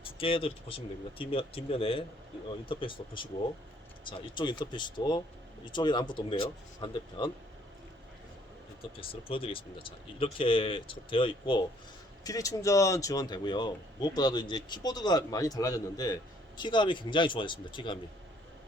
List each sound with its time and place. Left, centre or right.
0.0 s speech: left
4.4 s speech: centre
9.0 s speech: left